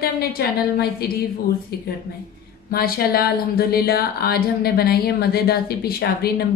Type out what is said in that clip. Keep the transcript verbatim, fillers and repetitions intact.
अपने channel my city food secret में। माशाल्लाह अल्हम्दुलिल्लाह आज हमने बनाई है मज़ेदार सी पेशावरी।